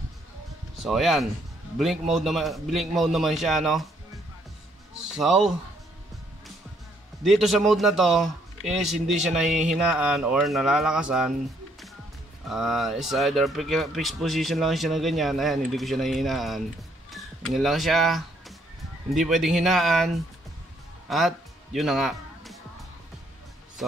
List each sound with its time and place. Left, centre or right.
0.8 s speech: centre
5.1 s speech: centre
7.2 s speech: centre
12.4 s speech: centre
21.1 s music: centre